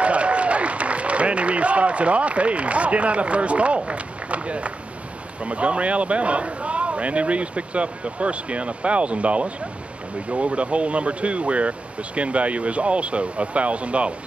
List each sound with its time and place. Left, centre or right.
0.0 s applause: right
5.4 s speech: right